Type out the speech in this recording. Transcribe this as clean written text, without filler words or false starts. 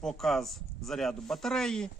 Показ заряду батареї.